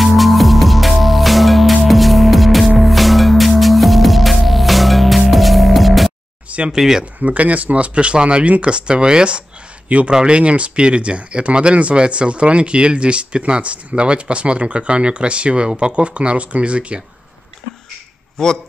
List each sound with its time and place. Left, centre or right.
0.0 s music: centre
6.7 s speech: centre
7.2 s speech: right
9.8 s speech: right
18.4 s speech: centre